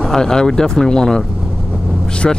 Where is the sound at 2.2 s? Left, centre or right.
Centre.